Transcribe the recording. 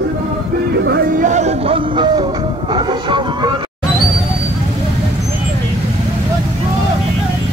ভাইয়ার জন্য।